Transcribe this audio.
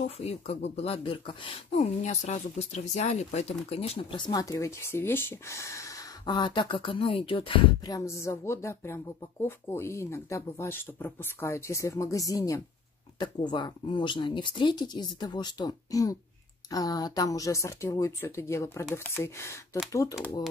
И как бы была дырка. Ну, у меня сразу быстро взяли, поэтому, конечно, просматривайте все вещи. Так как оно идет прямо с завода, прямо в упаковку, и иногда бывает, что пропускают. Если в магазине такого можно не встретить из-за того, что там уже сортируют все это дело продавцы, то тут